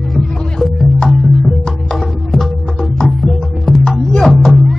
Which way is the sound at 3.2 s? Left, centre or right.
Centre.